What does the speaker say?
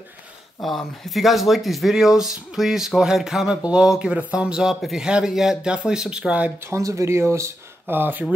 If you guys like these videos, please go ahead, comment below, give it a thumbs up. If you haven't yet, definitely subscribe. Tons of videos. If you're